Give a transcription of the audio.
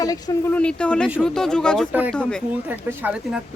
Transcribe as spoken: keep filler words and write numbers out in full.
কালেকশনগুলো নিতে হলে দ্রুত যোগাযোগ করতে হবে। ফুল থাকবে সাড়ে তিন হাত।